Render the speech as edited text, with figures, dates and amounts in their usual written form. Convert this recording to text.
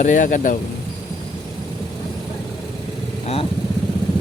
Pareha ka daw. Ha?